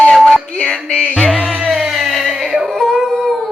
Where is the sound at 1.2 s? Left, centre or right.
Centre.